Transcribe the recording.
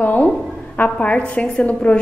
À parte, sem ser no projeto.